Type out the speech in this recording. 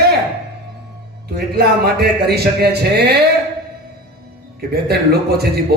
તો એટલા માટે કરી શકે છે કે બે ત્રણ લોકો છે જે બહુ.